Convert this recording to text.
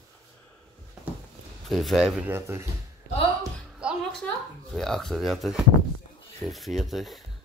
235. Oh, kan nog snel? 238. 240.